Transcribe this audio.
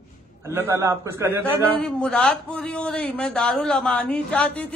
अल्लाह ताला आपको इसका अजर देगा। मेरी मुराद पूरी हो रही। मैं दारुल अमानी चाहती थी।